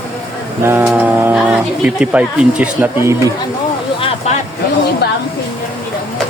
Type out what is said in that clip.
Na 55 inches na TV. Ano, yung apat. Yung iba, ang senior nila.